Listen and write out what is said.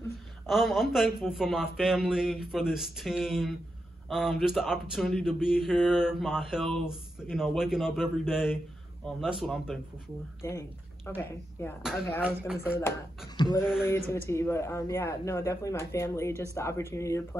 I'm thankful for my family, for this team, just the opportunity to be here, my health, you know, waking up every day. That's what I'm thankful for. Dang. Okay. Yeah. Okay. I was going to say that literally to the T, but yeah, no, definitely my family, just the opportunity to play.